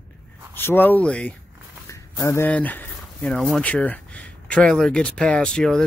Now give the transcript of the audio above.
slowly, and then, you know, once your trailer gets past, you know,